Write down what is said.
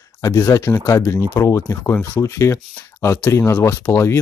Обязательно кабель, не провод ни в коем случае. 3 на 2,5.